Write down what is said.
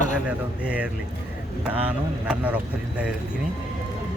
ಅದೊಂದೇ ಇರಲಿ, ನಾನು ನನ್ನ ರೊಕ್ಕದಿಂದ ಇರ್ತೀನಿ.